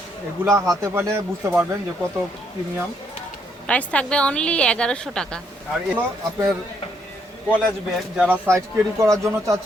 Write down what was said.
এগুলা হাতে পেলে বুঝতে পারবেন যে কত প্রিমিয়াম। প্রাইস থাকবে অনলি 1100 টাকা। আর এগুলো আপনার কলেজ ব্যাগ, যারা সাইড ক্যারি করার জন্য চাচ্ছেন।